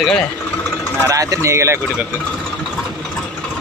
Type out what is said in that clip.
ರಾತ್ರಿ ನೇಗಿಲ ಕುಡಿಬೇಕು.